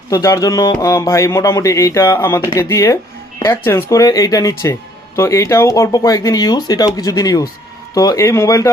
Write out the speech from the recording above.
তো যার জন্য ভাই মোটামুটি এইটা আমাদেরকে দিয়ে এক্সচেঞ্জ করে এইটা নিচ্ছে। তো এইটাও অল্প কয়েকদিন ইউজ, এটাও কিছুদিন ইউজ। তো এই মোবাইলটা।